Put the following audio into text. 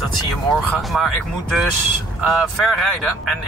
Dat zie je morgen. Maar ik moet dus ver rijden. En